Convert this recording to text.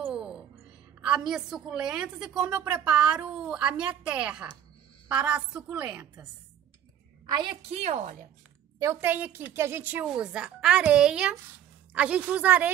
As minhas suculentas e como eu preparo a minha terra para as suculentas. Aí aqui, olha, eu tenho aqui que a gente usa areia. A gente usa areia.